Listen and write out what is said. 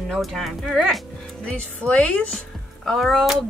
No time. Alright, these fillets are all